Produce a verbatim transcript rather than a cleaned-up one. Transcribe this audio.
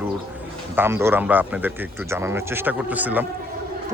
দাম দর আমরা আপনাদেরকে একটু জানানোর চেষ্টা করতেছিলাম।